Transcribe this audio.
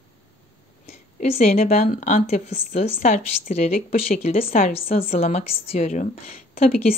Üzerine ben Antep fıstığı serpiştirerek bu şekilde servise hazırlamak istiyorum. Tabii ki.